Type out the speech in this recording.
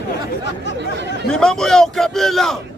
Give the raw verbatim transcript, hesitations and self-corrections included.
Ni mambo ya ukabila.